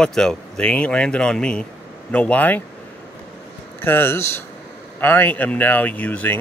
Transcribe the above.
What though? They ain't landing on me. Know why? Because I am now using